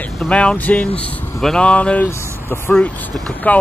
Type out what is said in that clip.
The mountains, the bananas, the fruits, the cocoa.